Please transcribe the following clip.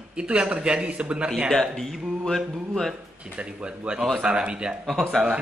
Itu yang terjadi sebenarnya. Tidak dibuat-buat. Cinta dibuat-buat. Oh, salah. Paramida. Oh, salah.